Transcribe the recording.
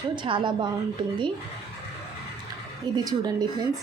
చాలా బాగుంటుంది. ఇది చూడండి ఫ్రెండ్స్.